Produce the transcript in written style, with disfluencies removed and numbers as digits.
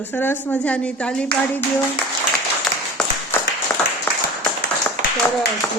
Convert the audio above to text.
સરસ મજાની તાલી પાડી દો. સરસ.